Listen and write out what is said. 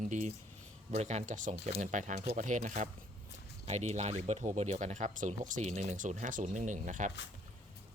ดี บริการจัดส่งเก็บเงินปลายทางทั่วประเทศนะครับ ID Line หรือเบอร์โทรเบอร์เดียวกันนะครับ 0641105011 นะครับ